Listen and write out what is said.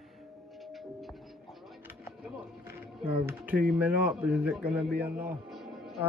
Now teaming up, is it going to be enough?